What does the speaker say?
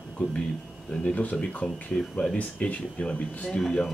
Could be, and it looks a bit concave, but at this age it might be still young.